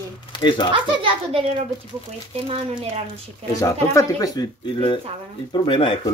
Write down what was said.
Esatto. Ho assaggiato delle robe tipo queste, ma non erano shaker. Esatto, infatti questo il problema è quello.